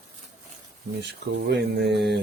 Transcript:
Мішковини.